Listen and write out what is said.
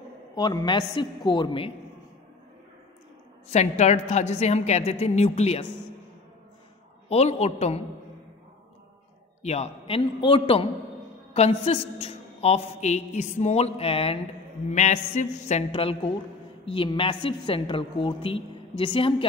और massive core में centred था, जिसे हम कहते थे nucleus. All atom या an atom consist of a small and massive central core. ये massive central core थी जिसे हम क्या